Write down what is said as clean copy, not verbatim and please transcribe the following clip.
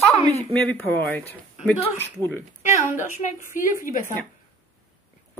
Für mich mehr wie Powerade. Mit Sprudel. Ja, und das schmeckt viel, viel besser. Ja.